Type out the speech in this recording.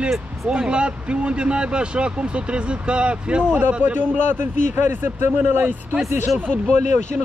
Umblat pe unde naiba și acum s-o trezit ca Nu, dar poate umblat în fiecare săptămână la instituție și îl fotboleu și nu.